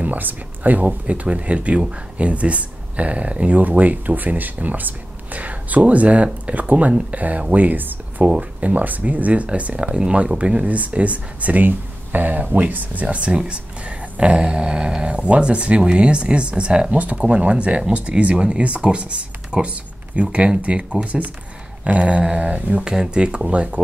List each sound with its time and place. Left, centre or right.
0.0 s speech: right
22.8 s speech: centre